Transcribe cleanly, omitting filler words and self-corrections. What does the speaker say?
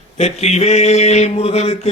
வெற்றிவேல் முருகனுக்கு.